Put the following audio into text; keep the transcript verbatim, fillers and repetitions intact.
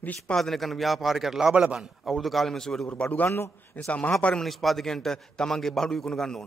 නිෂ්පාදනය කරන ව්‍යාපාරිකයාට ලාභ ලබන්න. අවුරුදු කාලෙ මිනිස්සු වැඩිපුර බඩු ගන්නවා. ඒ නිසා මහා පරිමාණ නිෂ්පාදකයන්ට තමන්ගේ බඩු විකුණ ගන්න ඕන.